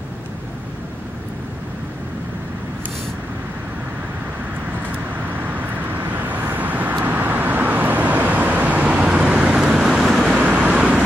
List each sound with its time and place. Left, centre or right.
4.9 s vehicle: right; by 10.2 s centre
10.2 s vehicle: right
10.7 s vehicle: centre